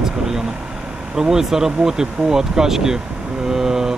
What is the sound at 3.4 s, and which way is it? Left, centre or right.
Vehicle, centre.